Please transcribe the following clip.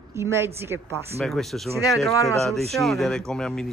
I mezzi che passano. Beh, queste sono scelte da decidere come amministrazione.